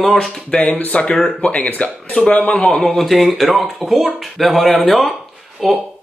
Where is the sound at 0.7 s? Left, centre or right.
Left.